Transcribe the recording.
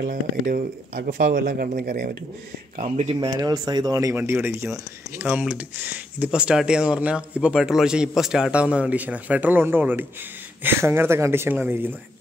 അതിന്റെ അകഭാഗമെല്ലാം കണ്ട് നിങ്ങൾക്ക് അറിയാൻ പറ്റും. കംപ്ലീറ്റ് മാനുവൽ സഹിതമാണ് ഈ വണ്ടി ഇവിടെ ഇരിക്കുന്നത്. കംപ്ലീറ്റ്. ഇതിപ്പോൾ സ്റ്റാർട്ട് ചെയ്യാന്ന് പറഞ്ഞാൽ ഇപ്പോൾ പെട്രോൾ ഒഴിച്ചാൽ ഇപ്പോൾ സ്റ്റാർട്ടാവുന്ന കണ്ടീഷനാണ്. പെട്രോൾ ഉണ്ട് ഓൾറെഡി, അങ്ങനത്തെ കണ്ടീഷനിലാണ് ഇരിക്കുന്നത്.